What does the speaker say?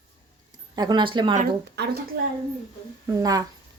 এখন আসলে মারবো। আরো থাকলে আরো নিতাম। না।